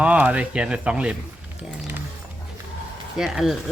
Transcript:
ได้เขียนไปสองเล่ม จ้ะ จ้ะ